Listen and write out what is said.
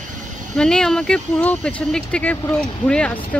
মানে আমাকে পুরো পেছন দিক থেকে পুরো ঘুরে আসতে।